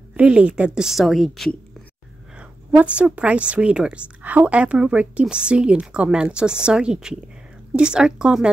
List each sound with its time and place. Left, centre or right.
0.1 s speech: right
0.7 s a woman's voice: centre
1.0 s a woman's voice: centre
2.3 s speech: right
4.2 s a woman's voice: right; by 8.5 s centre